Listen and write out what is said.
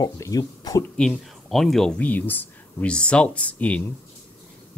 That you put in on your wheels results in